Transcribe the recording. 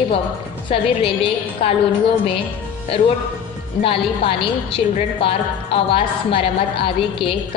एवं सभी रेलवे कॉलोनियों में रोड, नाली, पानी, चिल्ड्रन पार्क, आवास मरम्मत आदि के।